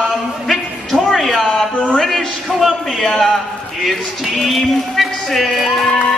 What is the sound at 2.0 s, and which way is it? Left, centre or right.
A man's voice, centre.